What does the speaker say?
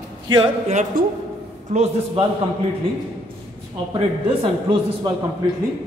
Here you have to close this valve completely, operate this and close this valve completely.